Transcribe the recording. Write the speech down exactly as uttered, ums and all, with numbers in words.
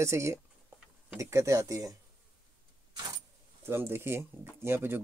से ये दिक्कतें आती हैं। तो हम देखिए यहाँ पे जो।